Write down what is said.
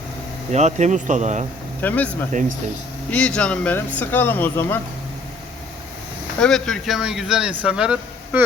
Ya temiz usta da ya. Temiz mi? Temiz temiz. İyi canım benim. Sıkalım o zaman. Evet, ülkemin güzel insanları.